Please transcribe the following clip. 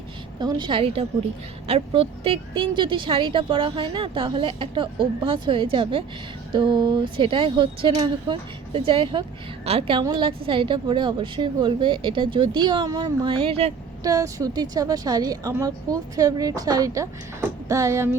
তখন শাড়িটা পরি। আর প্রত্যেক দিন যদি শাড়িটা পরা হয় না, তাহলে একটা অভ্যাস হয়ে যাবে, তো সেটাই হচ্ছে না এখন। তো যাই হোক, আর কেমন লাগছে শাড়িটা পরে অবশ্যই বলবে। এটা যদিও আমার মায়ের একটা সুতির ছাপা শাড়ি, আমার খুব ফেভারিট শাড়িটা, তাই আমি।